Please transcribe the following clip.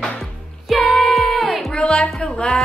Yay! Real life collab.